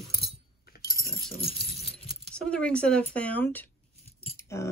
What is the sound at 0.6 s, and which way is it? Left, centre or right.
Coin, left.